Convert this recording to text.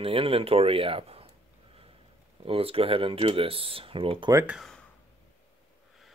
The inventory app. Let's go ahead and do this real quick.